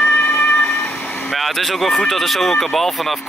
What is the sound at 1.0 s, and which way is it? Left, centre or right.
Vehicle, left.